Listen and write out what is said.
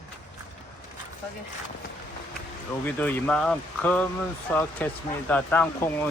여기도 이만큼 수확했습니다. 땅콩은.